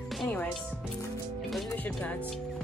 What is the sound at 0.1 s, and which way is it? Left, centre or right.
Music, centre.